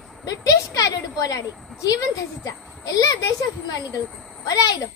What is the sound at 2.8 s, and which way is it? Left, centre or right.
Speech, left.